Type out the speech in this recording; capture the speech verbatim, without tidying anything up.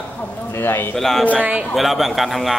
เหนื่อย เวลาแบ่งเวลาแบ่งการทำงาน